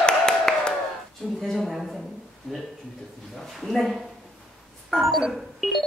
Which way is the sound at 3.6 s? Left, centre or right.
Centre.